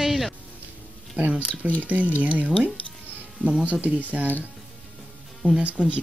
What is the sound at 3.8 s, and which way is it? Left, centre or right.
Speech, right.